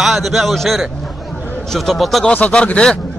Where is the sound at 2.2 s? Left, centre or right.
Centre.